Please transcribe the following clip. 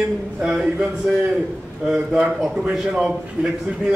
Even say that automation of electricity.